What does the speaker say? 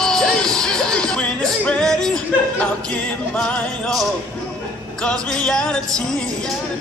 When it's ready, I'll give my all. 'Cause reality.